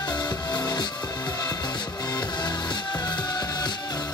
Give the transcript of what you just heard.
(no speech)